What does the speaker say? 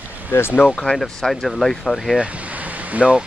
There's no kind of signs of life out here. No.